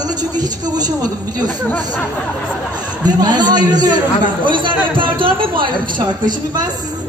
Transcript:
Çünkü hiç kavuşamadım biliyorsunuz. Devamlı ayrılıyorum ben. O yüzden repertuarım hep ayrılık şarkıları. Şimdi ben sizin